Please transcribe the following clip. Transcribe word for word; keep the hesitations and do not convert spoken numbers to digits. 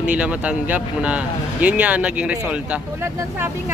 Nila matanggap na yun nga ang naging resulta. Tulad ng sabi nga,